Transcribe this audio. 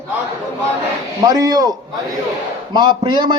మరియు మా ప్రియమైన.